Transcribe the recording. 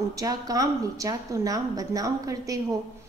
ऊंचा काम नीचा तो नाम बदनाम करते हो।